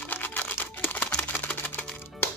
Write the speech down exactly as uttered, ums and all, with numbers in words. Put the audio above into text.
(no speech)